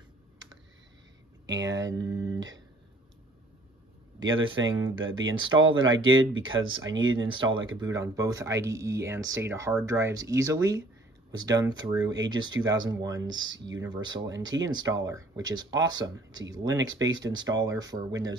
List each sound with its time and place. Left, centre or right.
1.4 s speech: centre
4.2 s speech: right
7.2 s speech: centre
7.4 s speech: right
7.8 s speech: centre
13.2 s speech: right
13.7 s speech: centre
16.8 s speech: right
17.1 s speech: centre